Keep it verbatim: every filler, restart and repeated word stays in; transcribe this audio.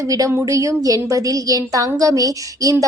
விட முடியும் என்பதில் என் தங்கமே இந்த.